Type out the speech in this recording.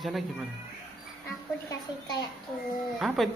Sana gimana? Aku dikasih kayak gini. Apa itu?